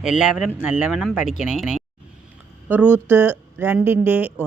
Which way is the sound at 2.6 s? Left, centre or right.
Centre.